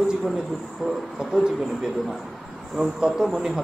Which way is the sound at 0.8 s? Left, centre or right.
Centre.